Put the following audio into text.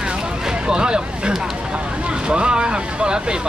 外口用，外口爱含100来800。